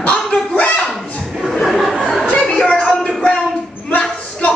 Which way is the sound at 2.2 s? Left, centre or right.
Left.